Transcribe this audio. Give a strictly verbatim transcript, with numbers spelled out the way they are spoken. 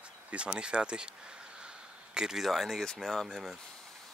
Die ist noch nicht fertig. Geht wieder einiges mehr am Himmel.